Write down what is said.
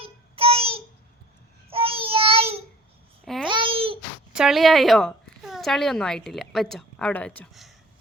ചളിയായോ? ചളിയൊന്നും ആയിട്ടില്ല. വെച്ചോ, അവിടെ വെച്ചോ.